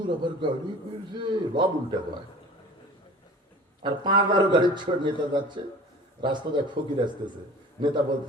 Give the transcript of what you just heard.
আবার গাড়ি করছে, লব উল্টা কয়। আর 5 গাড়ি ছোট নেতা যাচ্ছে, রাস্তা দেখ ফকির আসতেছে, নেতা বলতে।